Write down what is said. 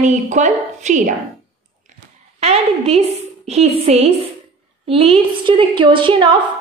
Unequal freedom. And this, he says, leads to the question of